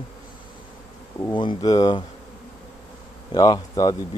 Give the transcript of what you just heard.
Und ja, da die